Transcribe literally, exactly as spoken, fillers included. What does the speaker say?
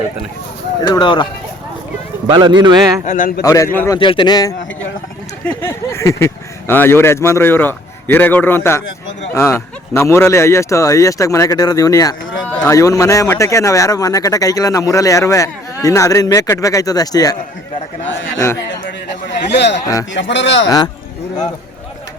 ಹೇಳ್ತಾನೆ. ಇದು ಬಿಡು ಅವ್ರ. ಬಾಲ ನೀನುವೇ ಅವ್ರ ಯಜಮಾನ್ರು ಅಂತ ಹೇಳ್ತೇನೆ. ಹಾಂ, ಇವ್ರ ಯಜಮಾನ್ರು, ಇವರು ಹಿರೇಗೌಡ್ರು ಅಂತ. ಹಾಂ, ನಮ್ಮೂರಲ್ಲಿ ಹೈಯೆಸ್ಟ್ ಹೈಯೆಸ್ಟಾಗಿ ಮನೆ ಕಟ್ಟಿರೋದು ಇವನಿಯ. ಇವನ್ ಮನೆ ಮಟ್ಟಕ್ಕೆ ನಾವು ಯಾರೋ ಮನೆ ಕಟ್ಟಕ್ಕೆ ಐಕಿಲ್ಲ ನಮ್ಮೂರಲ್ಲಿ ಯಾರುವೆ. ಇನ್ನು ಅದರಿಂದ ಮೇಕ್ ಕಟ್ಬೇಕಾಯ್ತದೆ ಅಷ್ಟೇ. ಹಾಂ ಹಾಂ.